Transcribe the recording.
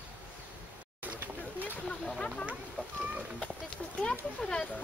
Bist du noch mit Papa? Bist du fertig oder ist